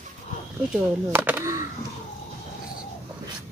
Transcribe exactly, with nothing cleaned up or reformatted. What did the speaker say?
Ôi trời ơi.